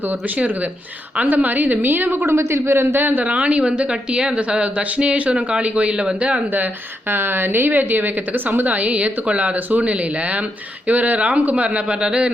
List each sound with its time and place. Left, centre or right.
1.2 s a woman's voice: right
3.0 s a woman's voice: right
3.2 s a woman's voice: right
7.1 s a woman's voice: right